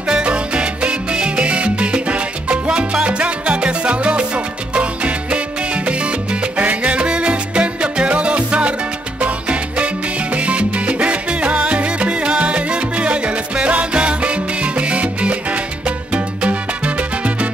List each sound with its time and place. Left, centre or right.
0.1 s salsa music: right
6.6 s music: right
9.2 s salsa music: right
16.1 s music: right